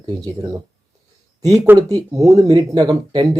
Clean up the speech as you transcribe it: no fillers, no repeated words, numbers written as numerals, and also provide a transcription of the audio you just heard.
ചെയ്തിരുന്നു. തീ കൊളുത്തി 3 മിനിറ്റിനകം ടെന്റ്